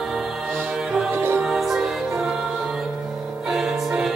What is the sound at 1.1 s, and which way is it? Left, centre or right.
Music, right.